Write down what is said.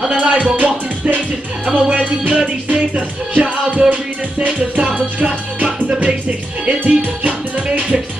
And alive on walking stages. I'm aware you bloody saved us. Shout out to Arena Stakers, start from scratch, back to the basics. In deep, trapped in the matrix.